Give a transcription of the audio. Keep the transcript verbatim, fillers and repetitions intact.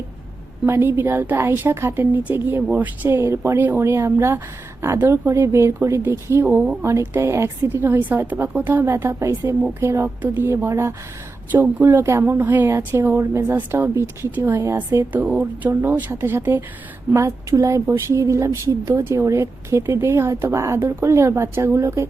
মানে বিড়ালটা আইসা খাটের নিচে গিয়ে বসছে। এরপরে ওরে আমরা আদর করে বের করে দেখি ও অনেকটাই অ্যাক্সিডেন্ট হয়েছে, হয়তো বা কোথাও ব্যথা পাইছে, মুখে রক্ত দিয়ে ভরা, চোখগুলো কেমন হয়ে আছে, ওর মেজাজটাও বিটখিটে হয়ে আছে। তো ওর জন্য সাথে সাথে মাছ চুলায় বসিয়ে দিলাম সিদ্ধ, যে ওরে খেতে দেই, হয়তো বা আদর করলে ওর বাচ্চাগুলোকে।